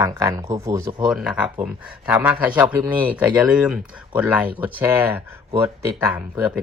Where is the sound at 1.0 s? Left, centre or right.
Centre.